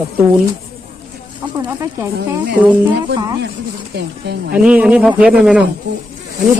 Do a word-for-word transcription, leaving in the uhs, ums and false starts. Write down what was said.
ตูน เอาเปิดเอาไปแกงแค่ ตูน แค่ขา อันนี้อันนี้ผักเพชรนะแม่เนาะ อันนี้